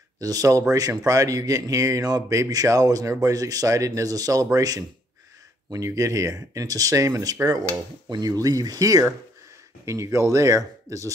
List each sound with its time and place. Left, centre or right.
0.2 s speech: right